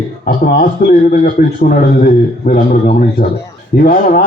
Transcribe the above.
అతను ఆస్తులు ఏ విధంగా పెంచుకున్నాడు అనేది మీరు అందరూ గమనించాలి. ఇవాళ.